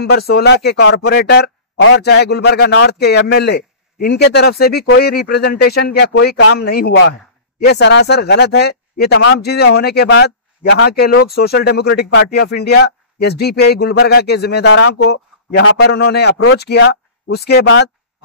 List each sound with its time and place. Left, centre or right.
0.0 s speech: left